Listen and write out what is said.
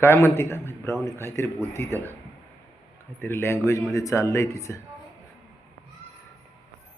काय म्हणते काय माहित ब्राउनी, काहीतरी बोलती त्याला, काहीतरी लँग्वेजमध्ये चाललंय तिचं.